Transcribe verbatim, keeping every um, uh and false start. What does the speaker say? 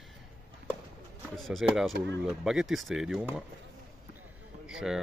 Questa sera sul Baghetti Stadium c'è.